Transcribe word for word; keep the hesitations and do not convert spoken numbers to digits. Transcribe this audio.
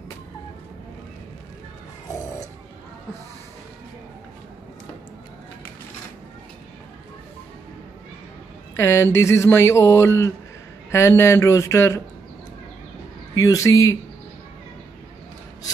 And this is my old hen and rooster. You see.